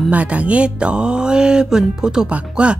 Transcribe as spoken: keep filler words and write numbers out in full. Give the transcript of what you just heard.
앞마당에 넓은 포도밭과